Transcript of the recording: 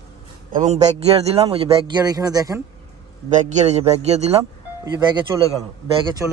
এবং back gear দিলাম, ওই যে ব্যাক গিয়ার এখানে দেখেন, ব্যাক গিয়ার, এই যে ব্যাক গিয়ার দিলাম, ওই যে ব্যাগে চলে গেল, ব্যাগে চলে।